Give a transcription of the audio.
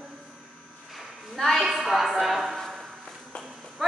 Nice, Barbara.